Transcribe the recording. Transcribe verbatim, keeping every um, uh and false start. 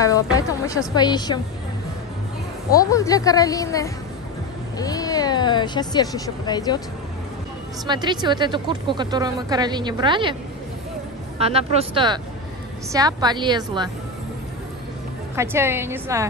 Поэтому мы сейчас поищем обувь для Каролины. И сейчас Серж еще подойдет. Смотрите, вот эту куртку, которую мы Каролине брали. Она просто вся полезла. Хотя, я не знаю.